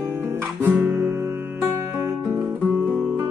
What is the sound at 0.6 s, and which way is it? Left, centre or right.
Guitar, right.